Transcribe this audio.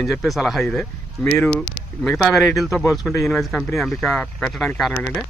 నేను చెప్పే సలహా ఇదే. మీరు మిగతా వెరైటీలతో పోల్చుకుంటే యూనివైజ్ కంపెనీ అంబికా పెట్టడానికి కారణం ఏంటంటే